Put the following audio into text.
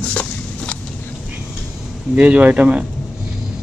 ये जो आइटम है।